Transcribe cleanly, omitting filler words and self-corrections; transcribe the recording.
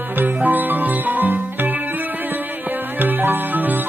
အလွန်ဆန်းတဲ့ရာသီ။